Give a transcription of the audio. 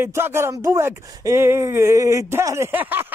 Takaran bubek, ten.